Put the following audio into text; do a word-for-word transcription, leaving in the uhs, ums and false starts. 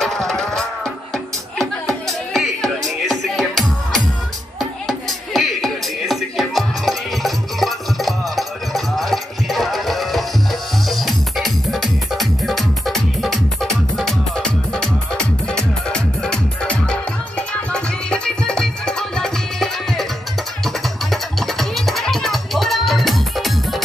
ए गणेश के ए गणेश के मम्मी बस पाभर भांग खिया।